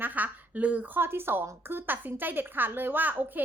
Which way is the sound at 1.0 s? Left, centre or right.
Right.